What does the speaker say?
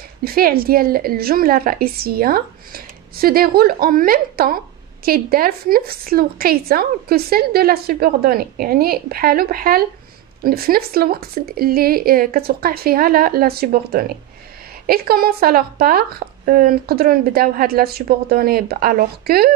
الفعل ديال الجملة الرئيسية se déroule en même temps، كيدار في نفس الوقيته، que celle de la subordonnée، يعني بحالو بحال في نفس الوقت اللي كتوقع فيها la subordonnée. Il commence alors par، نقدروا نبداو هاد la subordonnée ب alors que.